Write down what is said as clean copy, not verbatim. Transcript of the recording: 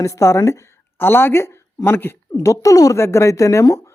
ఇస్తారండి. అలాగే మనకి దుత్తలూరు దగ్గర అయితేనేమో